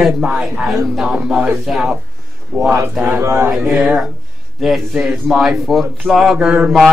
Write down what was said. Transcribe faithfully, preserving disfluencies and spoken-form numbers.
My hand on myself, what have I here? This is my foot clogger, my.